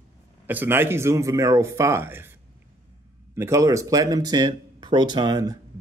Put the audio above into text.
It's a Nike Zoom Vomero 5. And the color is Platinum Tint Proton